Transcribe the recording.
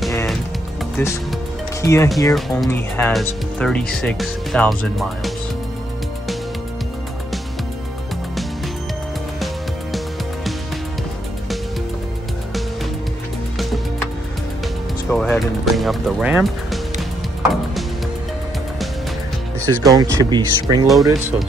And this Kia here only has 36,000 miles. Let's go ahead and bring up the ramp. This is going to be spring-loaded, so